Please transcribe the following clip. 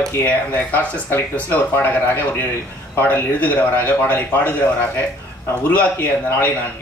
அந்த கான்சியஸ் கலெக்டிவ்ஸில் ஒரு பாடகராக, ஒரு பாடல் எழுதுகிறவராக, பாடலை பாடுகிறவராக நான் உருவாக்கிய அந்த நாளை நான்.